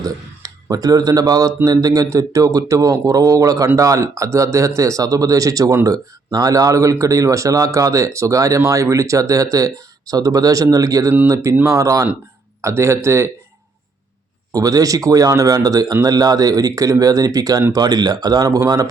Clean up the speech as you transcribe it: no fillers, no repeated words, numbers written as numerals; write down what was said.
മറ്റുള്ളൊരുത്തന്റെ ഭാഗത്തുനിന്ന് എന്തെങ്കിലും തെറ്റോ കുറ്റമോ കുറവോ കണ്ടാൽ അത് അദ്ദേഹത്തെ സതുപദേശിച്ചുകൊണ്ട് നാലാളുകൾക്കിടയിൽ വഷളാക്കാതെ സ്വകാര്യമായി വിളിച്ച് അദ്ദേഹത്തെ സതുപദേശം നൽകി അതിൽ നിന്ന് പിന്മാറാൻ അദ്ദേഹത്തെ ഉപദേശിക്കുകയാണ് വേണ്ടത്. എന്നല്ലാതെ ഒരിക്കലും വേദനിപ്പിക്കാൻ പാടില്ല. അതാണ് ബഹുമാനപ്പെട്ട.